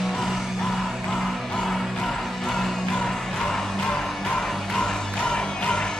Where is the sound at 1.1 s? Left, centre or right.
Centre.